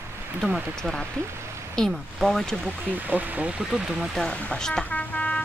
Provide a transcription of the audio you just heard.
Думата чорапи има повече букви, отколкото думата баща.